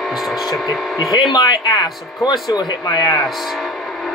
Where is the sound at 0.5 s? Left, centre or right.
Left.